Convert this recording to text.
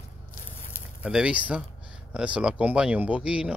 Avete visto? Adesso lo accompagno un pochino.